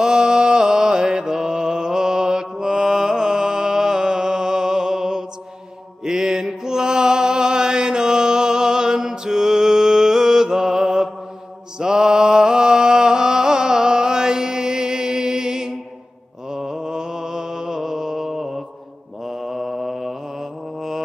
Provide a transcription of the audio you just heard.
By the clouds, incline unto the sighing of my.